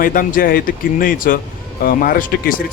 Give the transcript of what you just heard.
मैदान जे आहे ते किन्हईचं महाराष्ट्र केसरी.